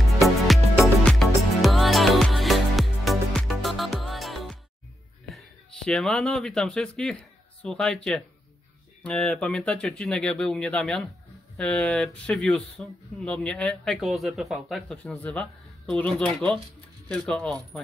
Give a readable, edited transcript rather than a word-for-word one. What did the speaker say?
Siemano, witam wszystkich. Słuchajcie, pamiętacie odcinek, jak był u mnie Damian? Przywiózł do mnie Eco OZPV, tak to się nazywa, to urządzonko. Tylko o,